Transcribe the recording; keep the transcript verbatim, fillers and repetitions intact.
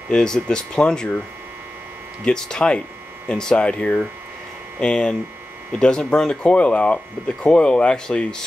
is that this plunger gets tight inside here, and it doesn't burn the coil out, but the coil actually